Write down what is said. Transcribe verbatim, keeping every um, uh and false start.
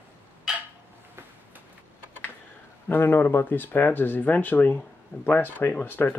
Another note about these pads is eventually the blast plate will start to